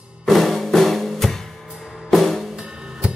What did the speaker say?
(no speech)